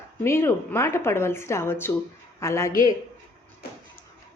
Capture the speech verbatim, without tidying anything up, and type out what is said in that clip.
మీరు మాట పడవలసి రావచ్చు. అలాగే.